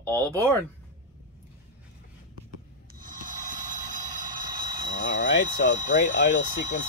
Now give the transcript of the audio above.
All aboard. All right, so great idle sequence.